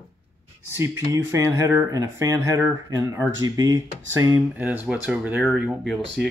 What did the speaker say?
CPU fan header and a fan header and an RGB, same as what's over there. You won't be able to see it.